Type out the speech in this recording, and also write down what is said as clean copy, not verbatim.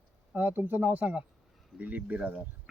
तुमचं नाव सांगा. दिलीप बिरादार.